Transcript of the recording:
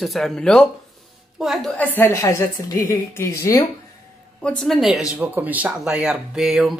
تعملوا، وهادو أسهل حاجات اللي كيجيو، ونتمنى يعجبكم ان شاء الله يا ربي.